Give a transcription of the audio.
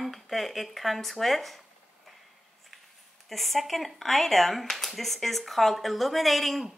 That it comes with. The second item, this is called Illuminating